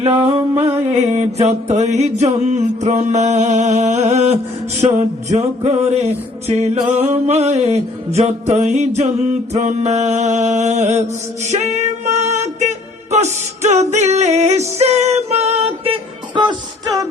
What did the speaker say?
মায়ে যতই যন্ত্রণা, সহ্য করেছিল মায়ে যতই যন্ত্রণা, সে মাকে কষ্ট দিলে, সে মাকে কষ্ট।